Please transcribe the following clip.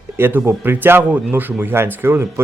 Я тупо притягую, наношу йому гігантські руни.